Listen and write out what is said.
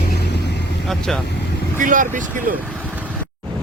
আচ্ছা, কিলো আর 20 কিলো।